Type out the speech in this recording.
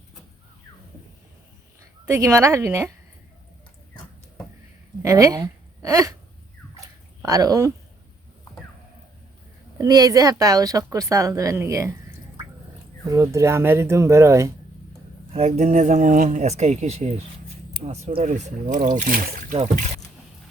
তুই কি মারা হারবি না? আরে পারো নিয়ে যে হাতা ওই শখ করছে আল দেবেন নিয়ে। রোদ্রে আমেরই দুম বেরোয়, আর একদিন নিয়ে যাবো। আজকে কি শেষ মাছ ছোট রয়েছে, বড় হোক মাছ, যাও।